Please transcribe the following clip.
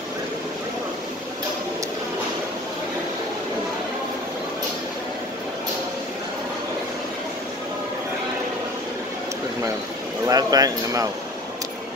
This is my last bite in the mouth.